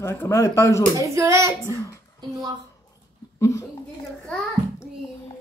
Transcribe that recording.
La caméra n'est pas jaune. Elle est violette et noire.